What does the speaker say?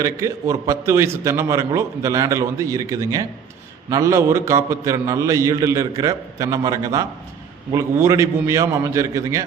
ஒரு 10 வயசு தென்னை மரங்களும் இந்த லேண்டில் வந்து இருக்குதுங்க. நல்ல ஒரு காப்புத்திறன், நல்ல ஈல்டில் இருக்கிற தென்னை மரங்க தான். உங்களுக்கு ஊரடி பூமியாகவும் அமைஞ்சிருக்குதுங்க.